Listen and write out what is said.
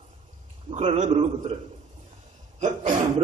சுக்கிரன் பிருகுபுத்திரர்.